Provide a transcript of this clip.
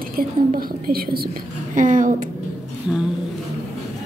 Diqqətlə baxıb heç özüm. Hə, odur. Hə.